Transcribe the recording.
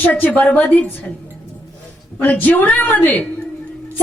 आयुष्याची बरबादीच झाली. पण जीवनामध्ये.